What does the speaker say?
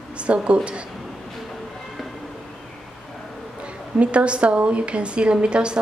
So good. Middle sole, you can see the middle sole.